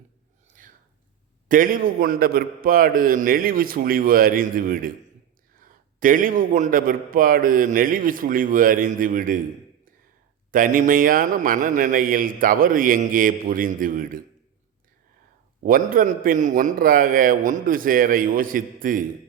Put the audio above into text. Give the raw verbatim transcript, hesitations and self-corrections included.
தெளிவு கொண்ட பிற்பாடு நெளிவு சுழிவு அறிந்துவிடு. தெளிவு கொண்ட பிற்பாடு நெளிவு சுழிவு அறிந்துவிடு. தனிமையான மனநிலையில் தவறு எங்கே புரிந்துவிடு. ஒன்றன் பின் ஒன்றாக ஒன்று சேர யோசித்து.